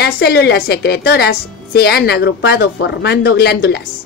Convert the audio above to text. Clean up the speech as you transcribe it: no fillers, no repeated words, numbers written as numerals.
Las células secretoras se han agrupado formando glándulas.